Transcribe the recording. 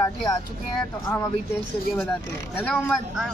पराठे आ चुके हैं, तो हम अभी टेस्ट करके बताते हैं। कैसे मोहम्मद?